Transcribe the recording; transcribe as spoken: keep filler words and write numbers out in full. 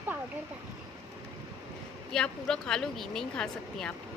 Powder डाल। ये आप पूरा खा लोगी? नहीं खा सकती आप।